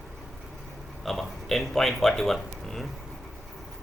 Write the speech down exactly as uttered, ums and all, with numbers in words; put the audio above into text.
ஆமாம், ten point forty one.